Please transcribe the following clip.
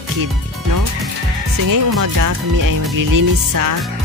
Bukid, no? So ngayong umaga kami ay maglilinis sa